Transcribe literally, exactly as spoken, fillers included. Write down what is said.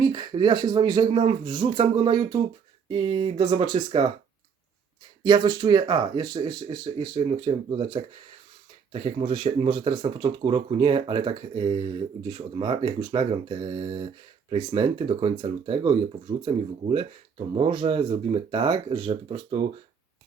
Ja się z wami żegnam, wrzucam go na YouTube i do zobaczyska. Ja coś czuję, a, jeszcze, jeszcze, jeszcze, jeszcze jedno chciałem dodać, tak, tak jak może się, może teraz na początku roku nie, ale tak yy, gdzieś od marca, jak już nagram te placementy do końca lutego, je powrzucę i w ogóle, to może zrobimy tak, że po prostu.